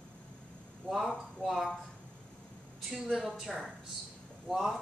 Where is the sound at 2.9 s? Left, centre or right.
Centre.